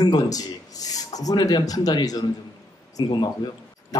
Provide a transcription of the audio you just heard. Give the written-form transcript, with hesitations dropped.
건지 그 부분에 대한 판단이 저는 좀 궁금하고요.